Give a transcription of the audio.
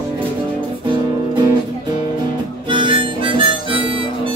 (no speech)